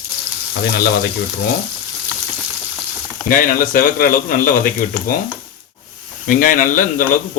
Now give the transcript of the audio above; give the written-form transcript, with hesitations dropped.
அதையும் நல்லா வதக்கி விட்டுருவோம். வெங்காயம் நல்லா செவக்கிற அளவுக்கு நல்லா வதக்கி விட்டுப்போம். வெங்காயம் நல்லா இந்த அளவுக்கு.